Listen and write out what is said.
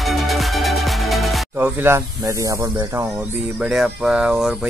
तो फिलहाल मैं तो यहाँ पर बैठा हूँ अभी बड़े और भाई।